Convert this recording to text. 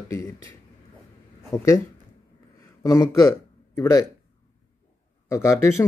38. Okay, അപ്പോൾ നമുക്ക് ഇവിടെ കാർട്ടീഷ്യൻ.